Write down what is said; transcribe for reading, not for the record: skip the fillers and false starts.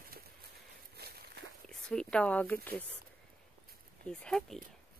Sweet dog, just, he's heavy.